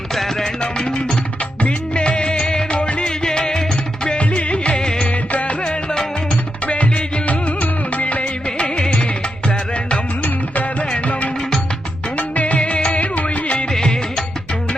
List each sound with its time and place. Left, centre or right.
0.1 s music: centre
0.6 s music: left
3.0 s music: centre
4.2 s music: left
5.0 s music of bollywood: left
6.7 s music: left
10.2 s music: left
13.7 s music: centre